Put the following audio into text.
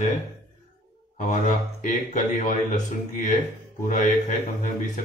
है हमारा एक कली हमारी लहसुन की है, पूरा एक है, कम से कम 20 से।